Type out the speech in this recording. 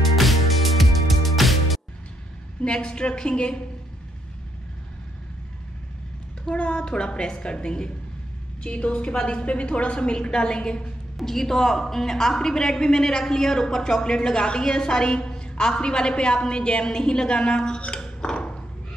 Next रखेंगे, थोड़ा थोड़ा प्रेस कर देंगे जी। तो उसके बाद इस पे भी थोड़ा सा मिल्क डालेंगे जी। तो आखिरी ब्रेड भी मैंने रख लिया और ऊपर चॉकलेट लगा दी है सारी। आखिरी वाले पे आपने जैम नहीं लगाना।